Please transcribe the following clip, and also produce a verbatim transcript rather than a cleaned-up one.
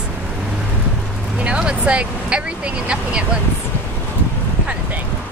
You know, it's like everything and nothing at once kind of thing.